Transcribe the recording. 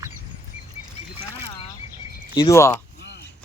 இதுவா?